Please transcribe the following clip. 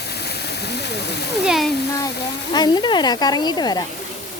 ആ, എന്നിട്ട് വരാം, കറങ്ങിയിട്ട് വരാം.